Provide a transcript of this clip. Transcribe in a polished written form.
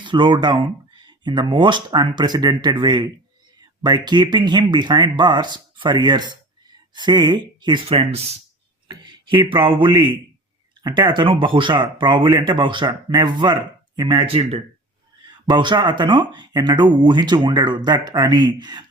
Slowed down in the most unprecedented way by keeping him behind bars for years, say his friends. He probably అంటే అతను బహుశా, probably అంటే బహుశా, never imagined బహుశా అతను ఎన్నడూ ఊహించి ఉండడు, దట్ అని.